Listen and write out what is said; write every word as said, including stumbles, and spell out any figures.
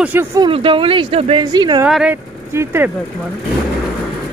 Și full de ulei și de benzină, are ce trebuie acum, nu?